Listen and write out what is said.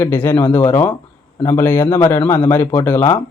Design வந்து வரும். நம்மளுக்கு எந்த மாதிரி வேணுமோ அந்த மாதிரி போட்டுக்கலாம்.